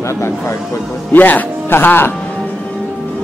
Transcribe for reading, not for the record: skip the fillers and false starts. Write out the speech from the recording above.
That backfired quickly. Yeah, haha.